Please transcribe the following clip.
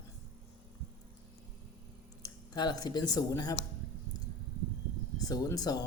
ถ้าหลักสิบเป็น0นะครับ 0 2